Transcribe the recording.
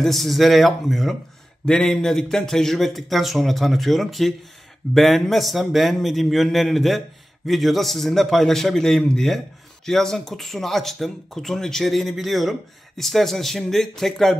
Sizlere yapmıyorum. Deneyimledikten, tecrübe ettikten sonra tanıtıyorum ki beğenmezsem beğenmediğim yönlerini de videoda sizinle paylaşabileyim diye. Cihazın kutusunu açtım. Kutunun içeriğini biliyorum. İsterseniz şimdi tekrar